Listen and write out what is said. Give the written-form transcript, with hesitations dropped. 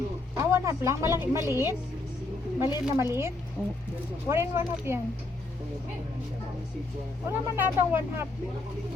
Ah, 1/2 lang? Malaki, maliit? Maliit na maliit? Oo. 1 1/2 yan. Wala man na atang 1/2.